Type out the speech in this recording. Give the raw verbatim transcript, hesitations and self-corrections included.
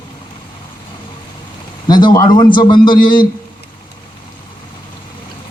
नाही तर वाढवणचं बंदर येईल.